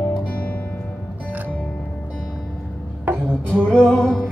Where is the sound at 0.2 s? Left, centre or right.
Centre.